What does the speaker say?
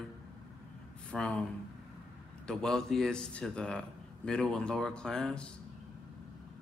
From the wealthiest to the middle and lower class.